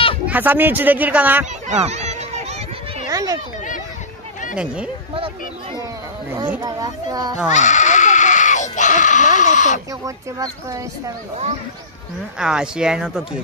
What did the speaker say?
挟み撃ちできるかな。うん。なんで何？何？うん。なんで今日こっちマスクしてるの？うん、ああ、試合の時。